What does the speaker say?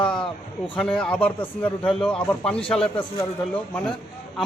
ওখানে আবার প্যাসেঞ্জার উঠালো, আবার পানিশালায় প্যাসেঞ্জার উঠালো, মানে।